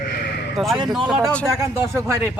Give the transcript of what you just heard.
দর্শক দেখতে পাচ্ছেন। নলাটাও দেখান দর্শক ভাই রে।